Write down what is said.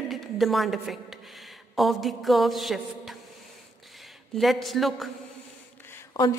The demand effect of the curve shift. Let's look on the